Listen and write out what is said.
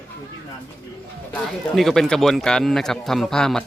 นี่ก็เป็นกระบวนการนะครับทำผ้ามัด